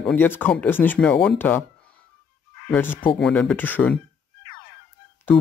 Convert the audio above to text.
Und jetzt kommt es nicht mehr runter. Welches Pokémon denn, bitteschön? Du